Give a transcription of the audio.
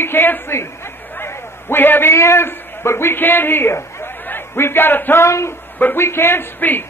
Can't see. We have ears, but we can't hear. We've got a tongue, but we can't speak.